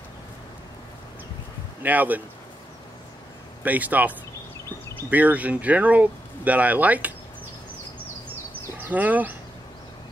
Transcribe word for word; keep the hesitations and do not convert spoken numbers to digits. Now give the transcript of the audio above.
Now then, based off beers in general that I like, uh,